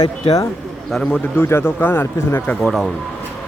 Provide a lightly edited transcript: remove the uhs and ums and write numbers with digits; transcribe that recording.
একটা, তার মধ্যে দুইটা দোকান আর পিছনে একটা গোডাউন।